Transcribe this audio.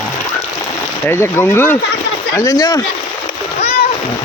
এই যে গঙ্গু, আঞ্জন।